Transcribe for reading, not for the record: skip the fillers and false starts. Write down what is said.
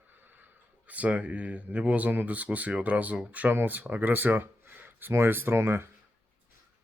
Chce i nie było ze mną dyskusji, od razu przemoc, agresja z mojej strony.